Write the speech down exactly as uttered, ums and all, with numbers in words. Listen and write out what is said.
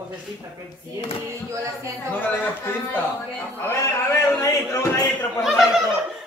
Vocecita que él tiene. Sí, yo la siento. No me le ves pinta. A ver, a ver, una intro, una intro, pues una intro.